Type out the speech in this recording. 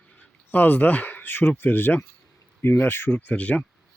Az da şurup vereceğim. İnvers şurup vereceğim.